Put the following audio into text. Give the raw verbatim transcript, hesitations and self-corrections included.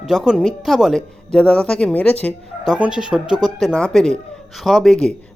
যখন মিথ্যা বলে যে দাদা তাকে মেরেছে, তখন সে সহ্য করতে না পেরে সবেগে।